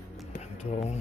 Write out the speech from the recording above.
Panturong.